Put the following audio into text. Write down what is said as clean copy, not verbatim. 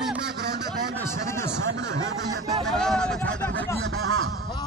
گراؤنڈ بال دے صدقے سامنے ہو گئی ہے ٹکر ریلوے دے پھاٹک ورگیاں باہاں۔